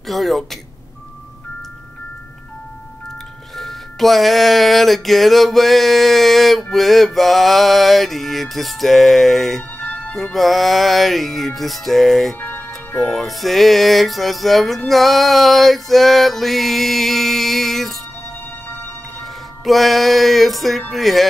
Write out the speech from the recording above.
Karaoke. Plan a getaway, we're inviting you to stay. Inviting you to stay for 6 or 7 nights at least. Play a sleepy head.